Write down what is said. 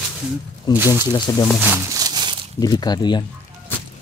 Kung dyan sila sa damuhan, delikado yan.